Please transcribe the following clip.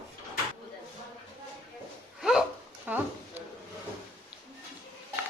હા.